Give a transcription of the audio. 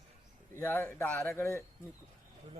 या डायराकडे.